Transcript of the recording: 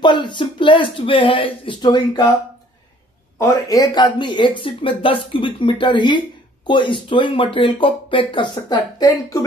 Simplest way है स्टोविंग का। और एक आदमी एक सीट में 10 क्यूबिक मीटर ही को स्टोविंग मटेरियल को पैक कर सकता है। 10 क्यूबिक।